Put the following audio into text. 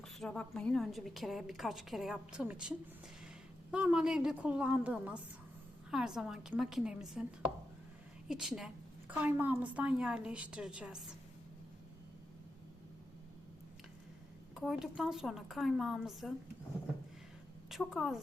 Kusura bakmayın, önce bir kere birkaç kere yaptığım için. Normal evde kullandığımız her zamanki makinemizin içine kaymağımızdan yerleştireceğiz. Koyduktan sonra kaymağımızı çok az.